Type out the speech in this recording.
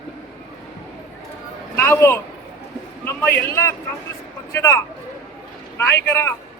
ನಾವು ನಮ್ಮ ಎಲ್ಲ ಕಾಂಗ್ರೆಸ್ ಪಕ್ಷದ ನಾಯಕರ.